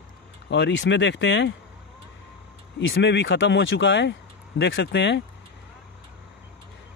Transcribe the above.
और इसमें देखते हैं, इसमें भी ख़त्म हो चुका है, देख सकते हैं।